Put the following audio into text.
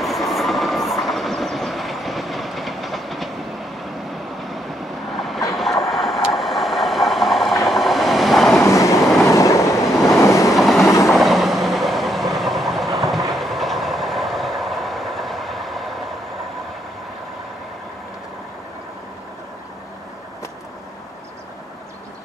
(no speech)